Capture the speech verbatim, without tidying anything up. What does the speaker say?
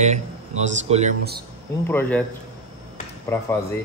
É nós escolhermos um projeto para fazer.